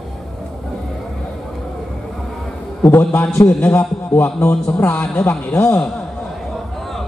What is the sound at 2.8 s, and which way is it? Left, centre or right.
Speech, left.